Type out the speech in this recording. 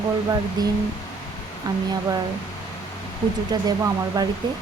মঙ্গলবার দিন আমি আবার পুজোটা দেব আমার বাড়িতে।